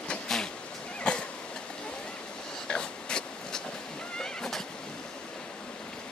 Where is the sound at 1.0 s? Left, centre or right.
Left.